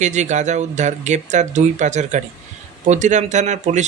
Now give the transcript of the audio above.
KG গাঁজা উদ্ধার, গ্রেপ্তার দুই পাচারকারী। পতিরাম থানার পুলিশ।